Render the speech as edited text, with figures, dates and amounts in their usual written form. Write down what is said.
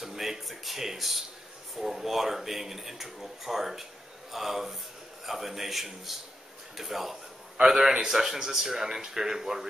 To make the case for water being an integral part of a nation's development. Are there any sessions this year on integrated water